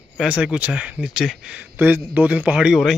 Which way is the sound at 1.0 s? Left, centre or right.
Centre.